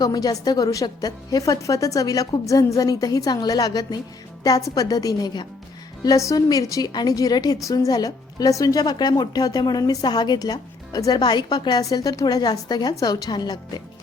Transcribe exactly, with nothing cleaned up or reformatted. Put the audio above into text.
कमी जास्त करू शकतात. हे फतफत चवीला खूप झणझणीतही चांगलं लागत नाही, त्याच पद्धतीने घ्या. लसूण, मिरची आणि जिरं ठेचून झालं. लसूणच्या पाकळ्या मोठ्या होत्या म्हणून मी सहा घेतल्या. जर बारीक पाकळ्या असेल तर थोड्या जास्त घ्या, चव छान लागते.